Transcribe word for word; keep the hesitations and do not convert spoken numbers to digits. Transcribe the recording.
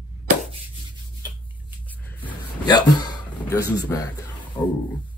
Yep. Guess who's back? Oh.